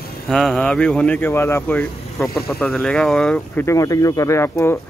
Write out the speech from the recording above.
हाँ हाँ, अभी होने के बाद आपको प्रॉपर पता चलेगा। और फिटिंग वटिंग जो कर रहे हैं आपको।